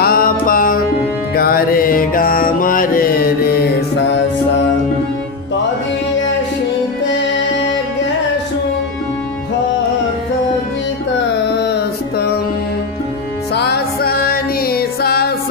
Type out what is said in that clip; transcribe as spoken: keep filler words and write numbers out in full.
পা গা রে গা মা রে রে সা সা। তদীয় শীতে গেষু ভক্ত জিতস্তম সা সা নি সা।